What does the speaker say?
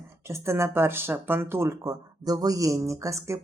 Частина перша Пантулько. Довоєнні казки.